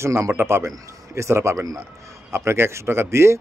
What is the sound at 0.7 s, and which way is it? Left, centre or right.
Speech, right.